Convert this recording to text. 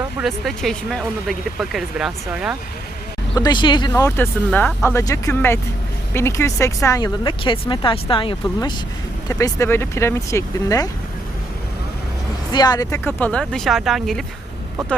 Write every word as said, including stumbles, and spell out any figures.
Burası da çeşme. Onu da gidip bakarız biraz sonra. Bu da şehrin ortasında Alaca Kümbet. bin iki yüz seksen yılında kesme taştan yapılmış. Tepesi de böyle piramit şeklinde. Ziyarete kapalı. Dışarıdan gelip fotoğraf